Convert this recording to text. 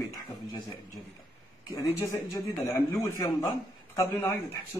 تحكر في الجزائر الجديدة. هذه الجزائر الجديدة العام الأول في رمضان تقابلونا هكذا تحبسوا.